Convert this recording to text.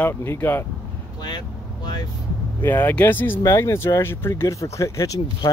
Out and he got plant life. Yeah, I guess these magnets are actually pretty good for catching plant.